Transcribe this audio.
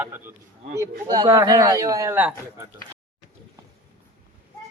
ફુગા હે.